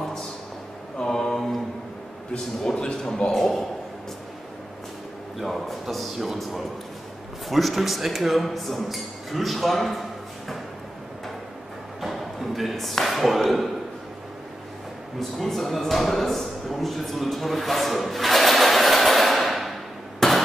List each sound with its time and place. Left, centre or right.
1.0 s mantra: centre
2.3 s a man's voice: left
5.4 s speech: centre
7.4 s speech: centre
12.0 s speech: centre
15.1 s speech: centre
20.2 s a sound: centre